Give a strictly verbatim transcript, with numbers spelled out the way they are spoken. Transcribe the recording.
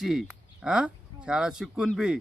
हा, शाळा शिकून बी.